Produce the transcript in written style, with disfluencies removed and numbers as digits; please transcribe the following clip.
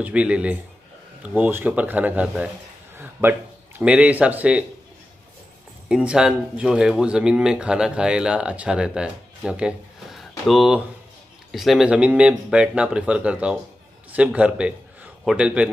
कुछ भी ले ले, वो उसके ऊपर खाना खाता है। बट मेरे हिसाब से इंसान जो है वो ज़मीन में खाना खाएला अच्छा रहता है। ओके, तो इसलिए मैं ज़मीन में बैठना प्रेफर करता हूँ, सिर्फ घर पे, होटल पे।